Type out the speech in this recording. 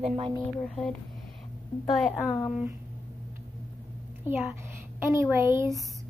In my neighborhood. But, yeah. Anyways,